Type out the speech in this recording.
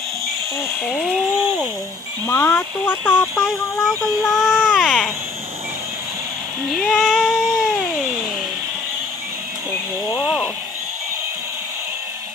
โอ้โห มาตัวต่อไปของเรากันเลย เย้ โอ้โห